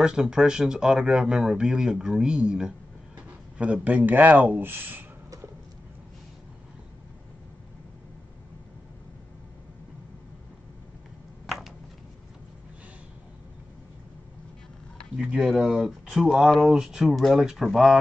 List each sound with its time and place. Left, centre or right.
0.0 s speech: centre; by 5.0 s right
11.4 s a sound: centre
15.1 s speech: centre